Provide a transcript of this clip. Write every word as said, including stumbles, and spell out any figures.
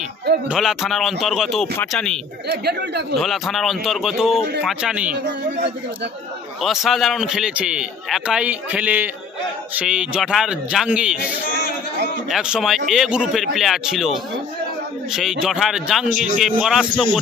ঢোলা থানার অন্তর্গত পাঁচানি, ঢোলা থানার অন্তর্গত পাঁচানি অসাধারণ খেলেছে, একাই খেলে সেই জঠার জাহাঙ্গীর এক সময় এ গ্রুপের প্লেয়ার ছিল, সেই জঠার জাহাঙ্গীরকে পরাস্ত করে।